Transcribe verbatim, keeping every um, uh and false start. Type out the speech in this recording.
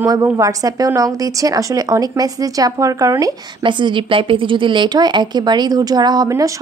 এবং হোয়াটসঅ্যাপেও নক দিচ্ছেন। আসলে অনেক মেসেজের চাপ হওয়ার কারণে মেসেজ রিপ্লাই পেতে যদি লেট হয় একেবারেই ধৈর্য হারা হবে না।